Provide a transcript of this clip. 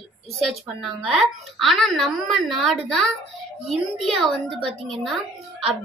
Research பண்ணாங்க. ஆனால் நம்ம நாடு தான் இந்தியா வந்து பார்த்திங்கன்னா.